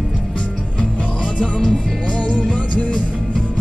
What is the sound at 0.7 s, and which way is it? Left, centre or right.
Music, left.